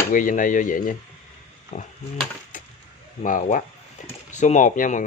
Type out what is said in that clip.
Ghi trên đây cho dễ nhìn. Mờ quá. Số 1 nha mọi người.